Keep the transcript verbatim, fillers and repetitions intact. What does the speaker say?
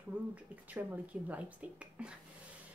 Rouge Extreme Liquid Lipstick.